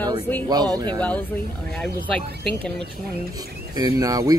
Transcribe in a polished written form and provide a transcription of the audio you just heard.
Wellesley? Oh, okay, Wellesley. All right, I was like thinking which one. And we